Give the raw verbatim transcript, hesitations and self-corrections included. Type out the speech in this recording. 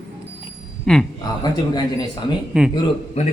ಹ್ಞೂ ಆ, ಪಂಚಮುಖಿ ಆಂಜನೇಯ ಸ್ವಾಮಿ. ಇವರು.